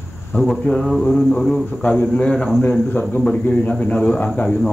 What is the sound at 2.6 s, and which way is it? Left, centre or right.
Speech, left.